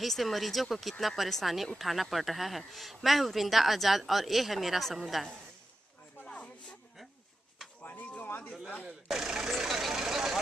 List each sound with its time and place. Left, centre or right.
0.0 s speech: centre
6.2 s a sound: left
9.0 s speech: centre
9.5 s vehicle: centre